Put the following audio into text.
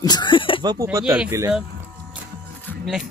Vă pupă tălpile.